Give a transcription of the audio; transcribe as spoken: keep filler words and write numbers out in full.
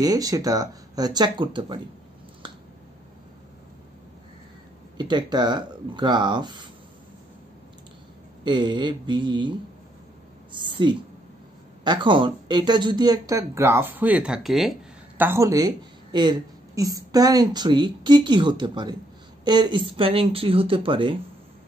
সেটা চেক করতে পারি। এটা একটা graph A B C. এখন এটা যদি একটা গ্রাফ হয়ে থাকে, তাহলে এর স্প্যানিং ট্রি কি কি হতে পারে? এর স্প্যানিং ট্রি হতে পারে।